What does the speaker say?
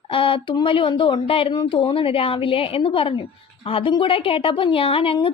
തുമ്മലും എന്തോ ഉണ്ടായിരുന്നു തോന്നണ് രാവിലെ എന്ന് പറഞ്ഞു. അതും കൂടെ കേട്ടപ്പോൾ ഞാനങ്ങ്.